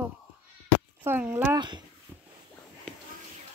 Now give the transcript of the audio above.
ฝั่งล่าง